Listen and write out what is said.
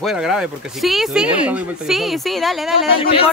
Fuera grave, porque si Sí, dale, dale, dale, no importa.